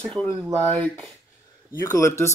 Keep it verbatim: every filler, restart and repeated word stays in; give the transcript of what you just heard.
Particularly like eucalyptus.